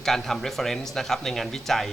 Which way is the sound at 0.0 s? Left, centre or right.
Centre.